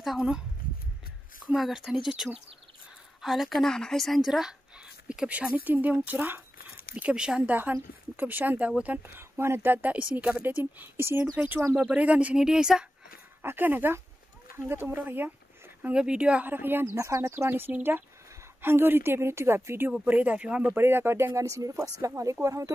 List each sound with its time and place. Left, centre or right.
0.0 s speech: centre
1.5 s a woman's voice: centre; by 6.4 s right
7.0 s speech: centre
7.5 s speech: right
11.4 s speech: right
12.4 s speech: centre
13.4 s speech: right
15.9 s speech: centre
16.4 s speech: right
16.9 s speech: right
20.1 s speech: right
20.7 s speech: right
21.5 s speech: right